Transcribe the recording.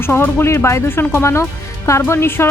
শহরগুলির বায়ুদূষণ কমানো, কার্বন নিঃসরণ।